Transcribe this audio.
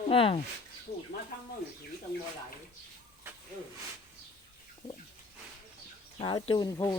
เออ พูดมาทางมึงถึงจังบ่ไหล เออ ขาวจูนพู